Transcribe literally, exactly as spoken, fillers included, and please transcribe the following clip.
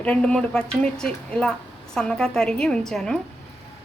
రెండు మూడు పచ్చిమిర్చి ఇలా సన్నగా తరిగి ఉంచాను.